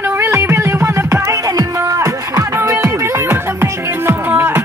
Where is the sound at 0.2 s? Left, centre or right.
Right.